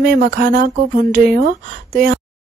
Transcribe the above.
मैं मखाना को भून रही हूँ। तो यहाँ।